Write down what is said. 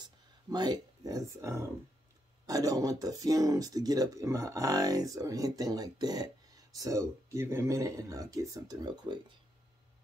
I don't want the fumes to get up in my eyes or anything like that. So give me a minute and I'll get something real quick.